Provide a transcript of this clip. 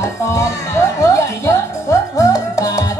ตอม เยอะเยอะ